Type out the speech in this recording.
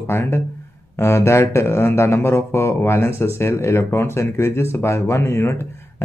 Find that the number of valence shell electrons increases by 1 unit.